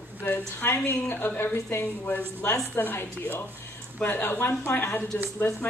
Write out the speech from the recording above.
The timing of everything was less than ideal, but at one point I had to just lift my